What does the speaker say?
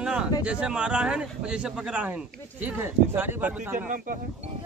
ना, जैसे मारा है और जैसे पकड़ा है, ठीक है, सारी बात बताना। नाम का है?